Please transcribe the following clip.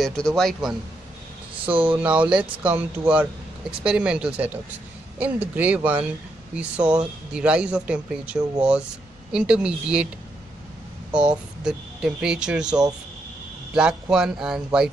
To the white one. So now let's come to our experimental setups. In the gray one, we saw the rise of temperature was intermediate of the temperatures of black one and white.